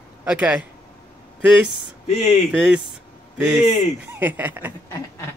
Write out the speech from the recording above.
Okay. Peace. Peace. Peace. Peace. Peace.